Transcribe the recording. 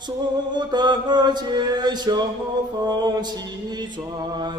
树德兼修风气转。